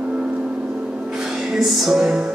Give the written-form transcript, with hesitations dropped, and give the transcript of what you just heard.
빗속에.